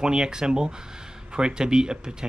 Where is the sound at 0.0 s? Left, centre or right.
Centre.